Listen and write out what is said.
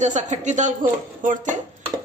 जैसा खट्टी दाल घोड़ते।